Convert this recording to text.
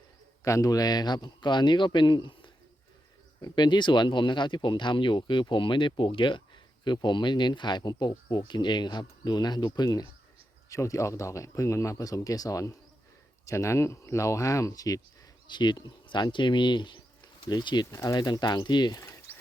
การดูแลครับ ก็อันนี้ก็เป็นที่สวนผมนะครับ ที่ผมทำอยู่คือผมไม่ได้ปลูกเยอะ คือผมไม่เน้นขายผมปลูกกินเองครับ ดูนะดูผึ้งเนี่ย ช่วงที่ออกดอกเนี่ยผึ้งมันมาผสมเกสร ฉะนั้นเราห้ามฉีดสารเคมี หรือฉีดอะไรต่างๆที่